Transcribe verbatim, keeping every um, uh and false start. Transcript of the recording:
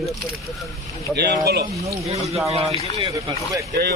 બોલો.